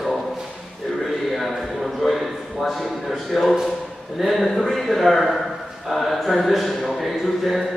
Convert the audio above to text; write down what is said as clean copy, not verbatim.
So they really enjoyed it, watching their skills. And then the three that are transitioning, okay, 210,